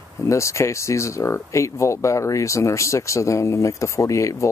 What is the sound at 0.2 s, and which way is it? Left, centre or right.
Speech, left.